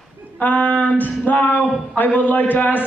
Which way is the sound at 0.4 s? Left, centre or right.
Left.